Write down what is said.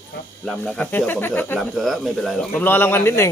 ลำนะครับเชื่อผมเถอะลำเถอะไม่เป็นไรหรอก ผมรอรางวัลนิดหนึ่ง